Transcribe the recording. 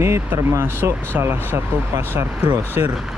Ini termasuk salah satu pasar grosir.